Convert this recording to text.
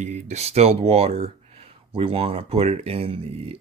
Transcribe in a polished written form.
Distilled water. We want to put it in the